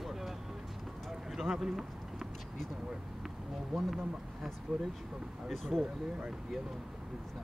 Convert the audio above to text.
You don't have any more? These don't work. Well, one of them has footage from I recorded It's full, earlier. Right. The other one is not.